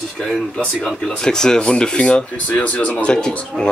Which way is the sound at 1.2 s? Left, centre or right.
Centre.